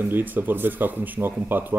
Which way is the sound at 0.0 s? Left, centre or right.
Right.